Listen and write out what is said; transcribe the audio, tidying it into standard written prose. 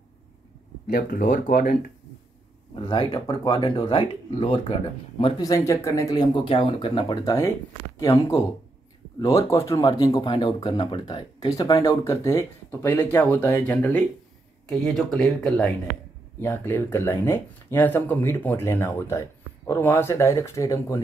Left lower quadrant, right upper quadrant और right lower quadrant. Murphy sign check करने के लिए हमको क्या करना पड़ता है कि हमको lower costal margin को फाइंड आउट करना पड़ता है। कैसे फाइंड आउट करते हैं? तो पहले क्या होता है जनरली कि ये जो क्लेविकल लाइन है, यहाँ क्लेविकल लाइन है, यहाँ से हमको मिड पॉइंट लेना होता है और वहाँ से डायरेक्ट स्ट्रेट हमको।